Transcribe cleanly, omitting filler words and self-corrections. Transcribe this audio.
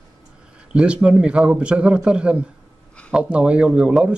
Liðsmönnum í faghópi sauðfjárræktar, þeim Árna og Eyjólfi og Lárusi.